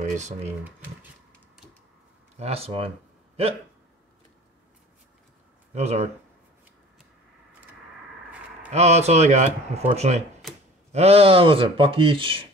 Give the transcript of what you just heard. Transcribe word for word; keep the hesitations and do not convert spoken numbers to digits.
Anyways, I mean, last one. Yep. Those are. Oh, that's all I got, unfortunately. Uh, was it a buck each?